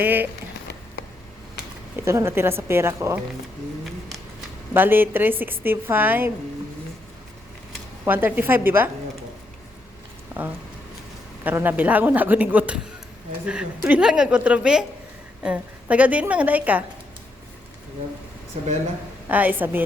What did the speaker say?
Ito lang natira sa pera ko. Bali, 365. 135, di ba? Oh. Karon na bilangon ako ni Gutro. Bilang ang Gutro, be. Taga diin mga dai ka? Isabela. Ah, Isabela.